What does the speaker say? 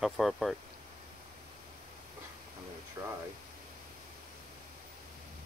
How far apart? I'm gonna try.